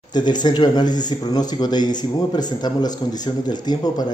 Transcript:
Desde el Centro de Análisis y Pronósticos de INSIVUMEH presentamos las condiciones del tiempo para